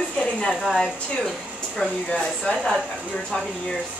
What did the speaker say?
Was getting that vibe too from you guys, so I thought we were talking years.